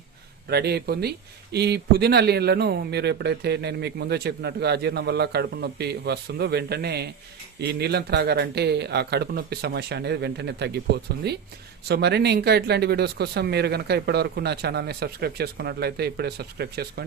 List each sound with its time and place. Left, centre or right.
0.5 s speech: right